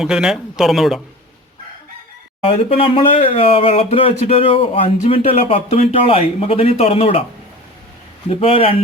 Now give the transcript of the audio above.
നമുക്കിതിനെ തുറന്നു വിടാം. അതിപ്പോൾ നമ്മൾ വെള്ളത്തിൽ വെച്ചിട്ടൊരു 5 മിനിറ്റ് അല്ല 10 മിനിറ്റോളായി. നമുക്കതിനി തുറന്നു വിടാം. ഇതിപ്പോൾ